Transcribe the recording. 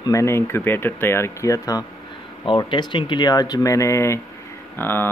मैंने इंक्यूबेटर तैयार किया था और टेस्टिंग के लिए आज मैंने।